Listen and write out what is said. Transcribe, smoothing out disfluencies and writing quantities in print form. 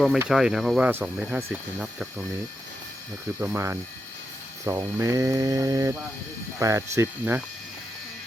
ก็ไม่ใช่นะ เพราะว่า2เมตร50เนี่ยนับจากตรงนี้ ก็คือประมาณ2เมตร80นะ